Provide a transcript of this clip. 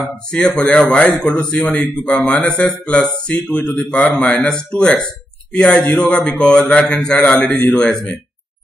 CF हो जाएगा y equal to c1 e to power minus x plus c2 e to the power minus 2x। PI zero होगा because right hand side already zero है इसमें।